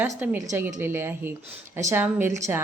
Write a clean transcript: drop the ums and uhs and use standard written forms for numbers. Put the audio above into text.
जास्त मिरच्या घेतलेल्या आहे. अशा मिरच्या.